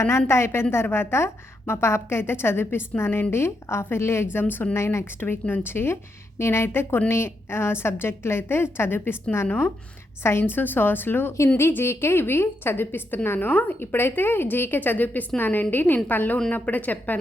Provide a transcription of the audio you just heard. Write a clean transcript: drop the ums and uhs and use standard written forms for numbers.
పని అంతా అయిపోయిన తర్వాత మా పాపకి అయితే చదివిపిస్తున్నానండి. Half yearly exams ఉన్నాయి నెక్స్ట్ వీక్ నుంచి. నేనైతే కొన్ని సబ్జెక్టులు అయితే చదివిపిస్తున్నాను. Science, social, Hindi, GK ఇవి చదివిపిస్తున్నాను. ఇప్పుడైతే జీకే చదివిపిస్తున్నానండి. నేను పనిలో ఉన్నప్పుడే చెప్పాను.